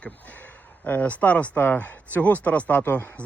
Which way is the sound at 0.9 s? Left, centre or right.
Left.